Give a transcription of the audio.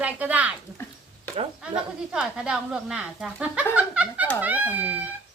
อะไรก็ได้ เอ้า อันนั้นกูสิถอยขาดองล่วงหน้าจ้ะ มันก็แล้วของมึง